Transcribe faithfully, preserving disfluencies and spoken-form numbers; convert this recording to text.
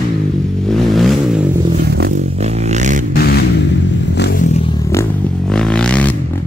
(no speech)